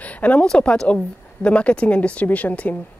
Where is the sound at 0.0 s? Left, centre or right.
Left.